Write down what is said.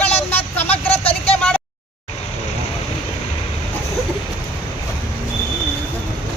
ಸಮಗ್ರ ತನಿಖೆ ಮಾಡ.